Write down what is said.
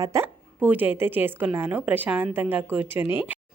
పూజ అయితే చేసుకున్నాను ప్రశాంతంగా కూర్చుని.